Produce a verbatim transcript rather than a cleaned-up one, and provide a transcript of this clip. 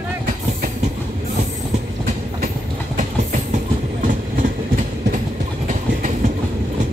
(no speech)